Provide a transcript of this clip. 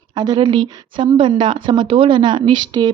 ಅದರಲ್ಲಿ ಸಂಬಂಧ, ಸಮತೋಲನ, ನಿಷ್ಠೆ.